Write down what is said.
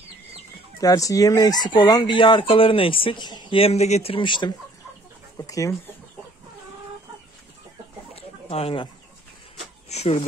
Gerçi yemi eksik olan bir yarkaların eksik. Yem de getirmiştim. Bakayım. Aynen. Şurada.